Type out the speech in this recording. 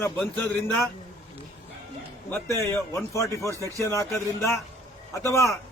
ಬಂಧಿಸೋದ್ರಿಂದ ಮತ್ತೆ 144 ಸೆಕ್ಷನ್ ಹಾಕೋದ್ರಿಂದ ಅಥವಾ.